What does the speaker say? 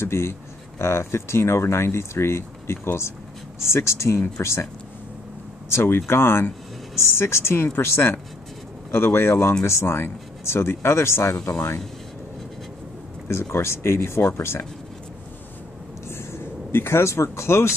To be 15 over 93 equals 16%. So we've gone 16% of the way along this line. So the other side of the line is, of course, 84%. Because we're close